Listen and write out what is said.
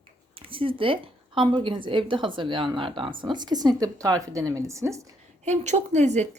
Siz de hamburgerinizi evde hazırlayanlardansınız. Kesinlikle bu tarifi denemelisiniz. Hem çok lezzetli.